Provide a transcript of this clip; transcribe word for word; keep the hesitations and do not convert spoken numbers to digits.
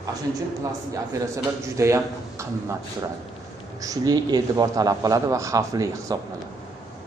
Shuning uchun plastik operatsiyalar judayam qimmat turadi. Kuchli e'tibor talab qiladi va xavfli hisoblanadi.